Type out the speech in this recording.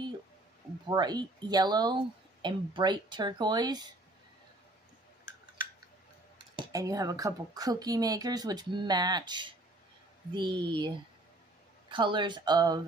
Bright yellow and bright turquoise. And you have a couple cookie makers which match the colors of